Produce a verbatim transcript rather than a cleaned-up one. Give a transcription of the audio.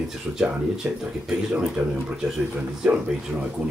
Sociali, eccetera, che pesano all'interno di un processo di transizione, perché ci sono alcuni.